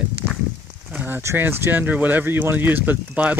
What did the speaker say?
Transgender, whatever you want to use, but the Bible